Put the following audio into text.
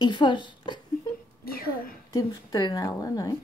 E foge. Temos que treiná-la, não é?